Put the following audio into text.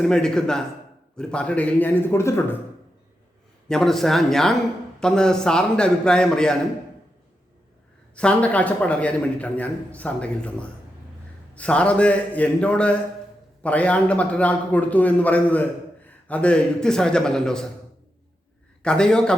Cinema എടുക്കുന്ന ഒരു പാർട്ടിയുടെ കയ്യിൽ ഞാനിത് കൊടുത്തിട്ടുണ്ട്. ഞാൻ പറഞ്ഞു, സാർ, ഞാൻ തന്ന സാറിന്റെ അഭിപ്രായം അറിയാനും സാറിന്റെ കാഴ്ചപ്പാട് അറിയാനും വേണ്ടിയിട്ടാണ് ഞാൻ സാറിന്റെ കയ്യിൽ തന്നത്. സാറത് എന്നോട് പറയാണ്ട് മറ്റൊരാൾക്ക് കൊടുത്തു എന്ന് പറയുന്നത് അത് യുക്തിസഹജമല്ലല്ലോ സാർ. കഥയോ.